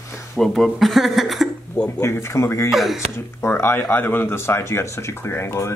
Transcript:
Wub wub. Wub, wub. If you come over here, you got such a, or I, either one of those sides, you got such a clear angle of it.